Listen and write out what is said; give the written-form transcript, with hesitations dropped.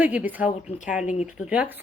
Gibi savurdun kendini tutacaksın.